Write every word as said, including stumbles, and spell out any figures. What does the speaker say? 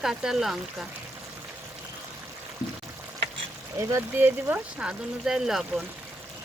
কাঁচা লঙ্কা। এবার দিয়ে দিব স্বাদ অনুযায়ী লবণ।